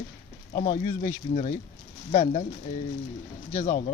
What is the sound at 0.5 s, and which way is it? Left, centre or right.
Speech, left.